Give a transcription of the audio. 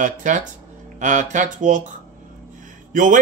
Catwalk. Your way.